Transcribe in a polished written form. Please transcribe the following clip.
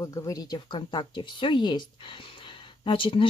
Вы говорите ВКонтакте, все есть. Значит,